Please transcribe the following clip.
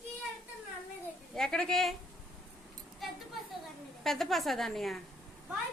ఎక్కడికి? పెద్ద ప్రసాద్ అన్నయ్య.